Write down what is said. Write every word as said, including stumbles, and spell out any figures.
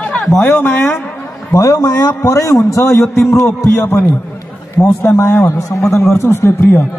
भयो माया, भयो माया परै हुन्छ यो तिम्रो प्रिय पनि। म उसलाई माया भनेर सम्बोधन गर्छु, उसले प्रिय।